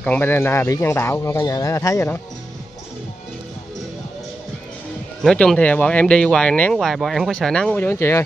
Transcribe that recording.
Còn bên đây là biển nhân tạo, cả nhà đã thấy rồi đó. Nói chung thì bọn em đi hoài nắng hoài, bọn em có sợ nắng của chú anh chị ơi.